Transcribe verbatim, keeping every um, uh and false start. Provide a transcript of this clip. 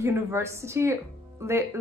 University.